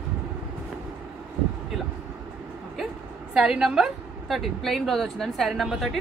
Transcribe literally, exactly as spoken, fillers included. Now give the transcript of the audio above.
ఇలా. Okay, saree number thirteen, plain blouse వచ్చిందండి. Sari number thirteen.